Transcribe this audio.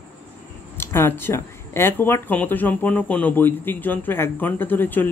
আচ্ছা, 1 ওয়াট ক্ষমতা সম্পন্ন কোনো বৈদ্যুতিক যন্ত্র 1 ঘন্টা ধরে চললে।